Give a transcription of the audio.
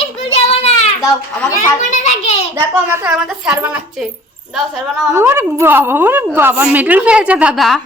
School যাবো না। দাও আমাকে স্যার। মনে থাকে। দেখো আমাকে স্যার বানাচ্ছে। দাও স্যার বানাও আমাকে। ওরে বাবা, ওরে বাবা, মেডেল পেয়েছে দাদা।